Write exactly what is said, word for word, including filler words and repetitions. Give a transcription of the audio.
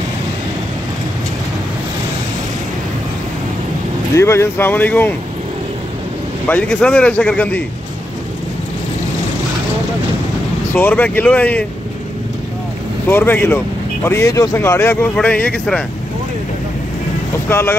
जी भाई अस्सलाम वालेकुम। भाई किस तरह दे रहे शकरकंदी? सौ रुपये किलो है ये, सौ रुपये किलो। और ये जो सिंघाड़े आपके पास पड़े हैं ये किस तरह है? उसका अलग।